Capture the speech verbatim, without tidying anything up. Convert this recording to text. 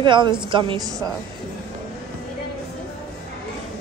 Look at all this gummy stuff.